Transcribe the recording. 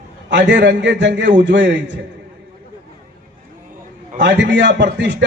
આજે રંગે ચંગે ઉજવાઈ રહી છે. આજની આ પ્રતિષ્ઠા.